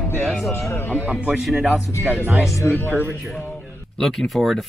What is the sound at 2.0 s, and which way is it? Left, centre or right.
Speech, right.